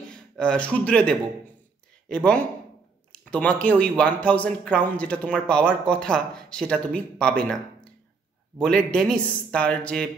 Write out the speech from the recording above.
শুধরে দেব এবং তোমাকে ওই 1000 ক্রাউন যেটা তোমার পাওয়ার কথা সেটা তুমি পাবে না বলে ডেনিস তার যে